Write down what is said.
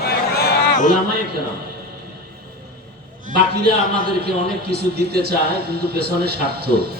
ওলামায়ে কেরাম। বাকিরা আমাদেরকে অনেক কিছু দিতে চায়, কিন্তু পেছনে স্বার্থ।